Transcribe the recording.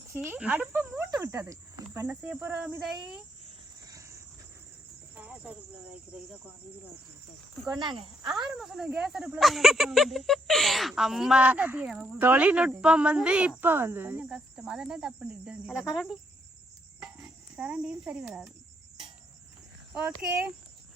அடுப்பு மூட்டு விட்டது. இப்ப என்ன செய்ய போறோம் இதை? கொண்டாங்க. 6 மாசம் கேஸ் அடுப்புல தானே வைக்கணும். அம்மா, தொழில்நுட்பம் வந்து இப்ப வந்தது. கொஞ்சம் கஷ்டம். அதெல்லாம் தப்பு பண்ணிட்டு. கரண்டி. கரண்டியும் சரி வராது. ஓகே.